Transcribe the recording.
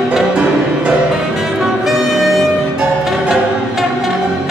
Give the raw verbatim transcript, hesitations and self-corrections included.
(no speech)